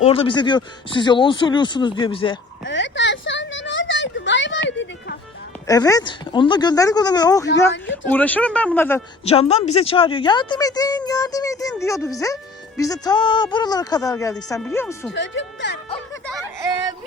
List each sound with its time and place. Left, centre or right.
0.0 s a woman's voice: left
2.6 s a sound: left
5.6 s a woman's voice: centre
7.4 s speech: left
8.1 s speech: centre
9.2 s a woman's voice: left
15.1 s speech: left